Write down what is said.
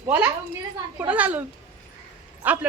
बोला, कुठं झालो आपल्या?